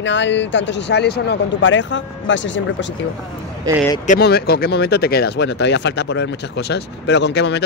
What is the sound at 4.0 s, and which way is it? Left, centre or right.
Speech, left.